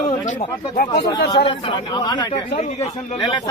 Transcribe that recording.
మా కోసం sir, sir.